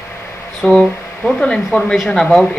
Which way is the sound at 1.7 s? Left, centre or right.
Left.